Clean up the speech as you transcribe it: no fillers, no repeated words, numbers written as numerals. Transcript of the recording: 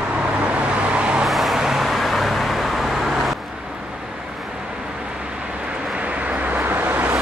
(no speech)